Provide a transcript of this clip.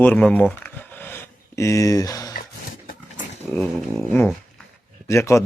Кормимо і ну, яка.